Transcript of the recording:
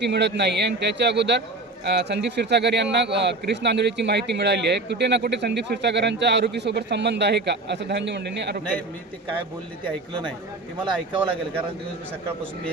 मिळत नाही आणि त्याच्या अगोदर संदीप क्षीरसागर यांना क्रिश नांदेडेची माहिती मिळाली आहे. कुठे ना कुठे संदीप क्षीरसागरांचा आरोपीसोबत संबंध आहे का, असं धनंजय मुंडेंनी आरोप केला. नाही, मी ते काय बोलले ते ऐकलं नाही, ते मला ऐकावं लागेल, कारण दिवसभर सकाळपासून मी.